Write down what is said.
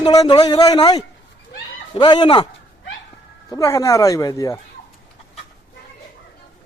দৌড়াই, দৌড়াই, এবাই নাই। এবাই আইও না। তোমরা কেনে আর আইবায় দিয়া?